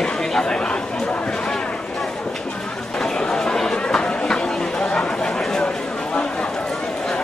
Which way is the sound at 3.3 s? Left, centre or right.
Centre.